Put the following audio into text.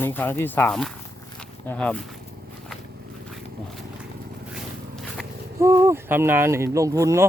นี่ครั้งที่3นะครับ ทำนานี่ลงทุนเนาะ